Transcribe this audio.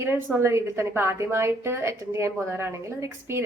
എന്നുള്ള രീതിയിൽ തന്നെ ഇപ്പോൾ ആദ്യമായിട്ട് അറ്റൻഡ് ചെയ്യാൻ പോകുന്നവരാണെങ്കിൽ ഒരു എക്സ്പീരിയൻസ്.